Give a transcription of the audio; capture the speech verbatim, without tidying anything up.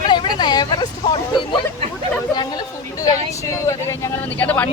എവിടുന്ന? എവറസ്റ്റ് ഹോട്ടലിൽ നിന്ന് ഞങ്ങൾ ഫുഡ് കഴിച്ചു. അത് കഴിഞ്ഞ് ഞങ്ങൾ വന്നിട്ട് അത്.